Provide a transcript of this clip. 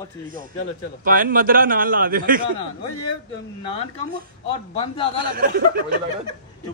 ठीक है, चलो चलो। पायन मदरा नान ला दे। मदरा नान, वो ये नान कम और बन ज्यादा लग रहा है। मुझे लग रहा है।